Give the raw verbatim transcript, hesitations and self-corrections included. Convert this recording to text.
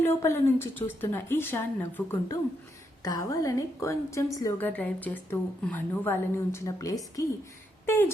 లోపల నుంచి చూస్తున్న ఈషాన్ నవ్వుకుంటూ కావాలని కొంచెం స్లోగా డ్రైవ్ చేస్తూ మను వాళ్ళని ఉంచిన ప్లేస్కి తేజ్.